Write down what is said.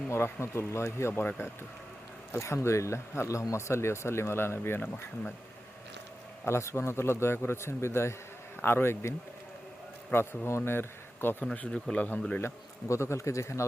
রহমতুল্লাহি ওবরাকাতু। আলহামদুলিল্লাহ, আল্লাহুম্মা সাল্লি ওয়া সাল্লিম আলা নবিয়িনা মুহাম্মদ। আল্লাহ সুবহানাহু ওয়া তাআলা দয়া করেছেন বিদায় আরও একদিন প্রাতঃভ্রমণের কথনের সুযোগ হলো আলহামদুলিল্লাহ। গতকালকে যেখানে